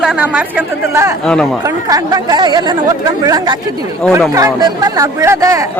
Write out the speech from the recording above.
ನಾ ಮಾಡ್ಸ್ಕೊಂತದಿಲ್ಲ. ಹೌನಮ್ಮ. ಕಣ್ ಕಾಣ್ದಂಗ ಎಲ್ಲ ಒತ್ಕೊಂಡ್ ಬೀಳಂಗ ಹಾಕಿದ್ವಿ. ಹೌದಮ್ಮ. ಕಣ್ ಕಾಣ್ದದ್ಮೇಲೆ ನಾವ್ ಬೀಳದೆ.